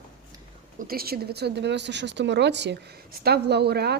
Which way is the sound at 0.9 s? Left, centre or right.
Right.